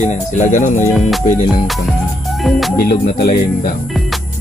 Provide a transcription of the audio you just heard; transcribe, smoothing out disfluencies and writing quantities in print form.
Na sila ganun, no, yung pwede ng pang bilog na talaga yung dahon.